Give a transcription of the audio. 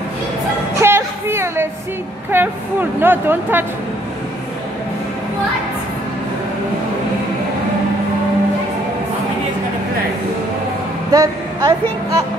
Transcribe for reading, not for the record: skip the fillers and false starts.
Careful, let's see. Careful. No, don't touch. What? How many is gonna play? That I think.